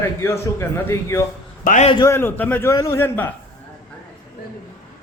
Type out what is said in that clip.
ગયો છું કે નથી ગયો. બાએ જોયેલું, તમે જોયેલું છે ને બા?